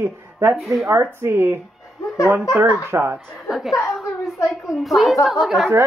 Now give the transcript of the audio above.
That's the artsy 1/3 shot. Okay. That was a recycling pile. Please don't look at our